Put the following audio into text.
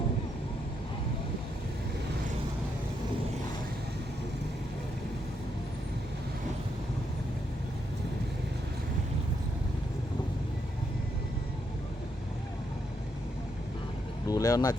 ดูแล้วน่า